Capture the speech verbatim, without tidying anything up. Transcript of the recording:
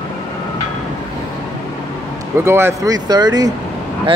We'll go at three thirty.